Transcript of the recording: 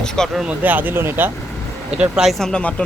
কটনের মধ্যে আদিলন এটার প্রাইস আমরা মাত্র।